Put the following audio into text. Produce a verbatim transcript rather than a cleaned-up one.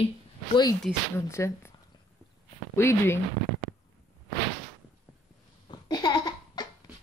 What is this nonsense? What are you doing?